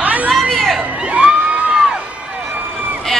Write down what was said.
I love you!